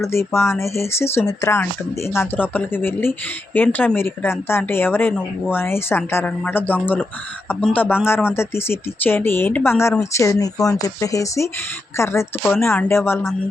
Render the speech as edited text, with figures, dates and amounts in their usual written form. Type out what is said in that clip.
దీప అనేసి సుమిత్ర అంటుంది. ఇంకా అంత లోపలికి వెళ్ళి ఏంట్రా మీరు ఇక్కడ అంతా అంటే ఎవరే నువ్వు అనేసి అంటారనమాట దొంగలు. అప్పుంతా బంగారం అంతా తీసి ఇటు ఇచ్చేయండి, ఏంటి బంగారం ఇచ్చేది నీకు అని చెప్పేసి కర్రెత్తుకొని అండే వాళ్ళని.